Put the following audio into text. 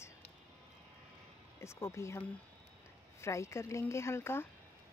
इसको भी हम फ्राई कर लेंगे हल्का।